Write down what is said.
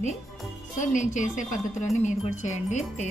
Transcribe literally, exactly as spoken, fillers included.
So నేను చేసే పద్ధతిలోనే మీరు కూడా చేయండి.